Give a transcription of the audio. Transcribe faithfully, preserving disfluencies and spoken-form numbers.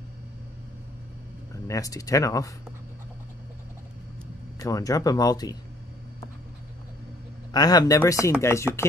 A nasty ten off. Come on, drop a multi. I have never seen, guys, you can't.